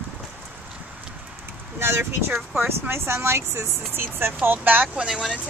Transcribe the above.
Another feature, of course, my son likes is the seats that fold back when they want to